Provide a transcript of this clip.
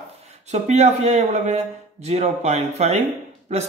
So P of A எவ்வளவு? 0.5 plus.